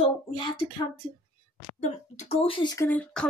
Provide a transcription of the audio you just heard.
So we have to count to the ghost is gonna come.